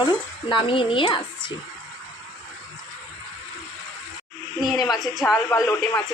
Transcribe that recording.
চলো নামিয়ে নিয়ে আসছি। নিয়ে মাছের ঝাল বা লোটে মাছের।